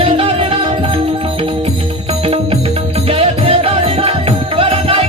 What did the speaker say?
जय.